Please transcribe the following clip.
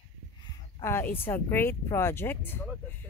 It's a great project.